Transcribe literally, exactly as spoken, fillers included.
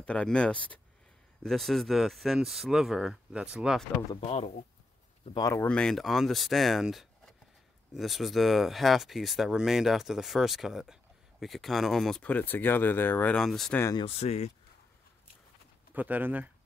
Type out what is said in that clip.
That I missed. This is the thin sliver that's left of the bottle. The bottle remained on the stand. This was the half piece that remained after the first cut. We could kinda almost put it together there right on the stand. You'll see. Put that in there.